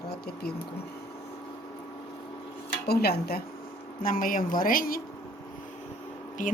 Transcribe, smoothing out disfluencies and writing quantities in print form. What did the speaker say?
Брати пінку. Погляньте, на моєму варенні.